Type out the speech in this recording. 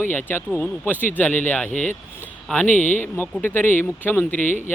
याच्यातून उपस्थित झालेले आहेत आणि मग कुठेतरी मुख्यमंत्री.